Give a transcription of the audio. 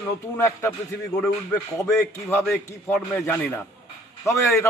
নতুন একটা পৃথিবী গড়ে উঠবে, কবে, কিভাবে, কি ফর্মে জানি না, তবে এটা।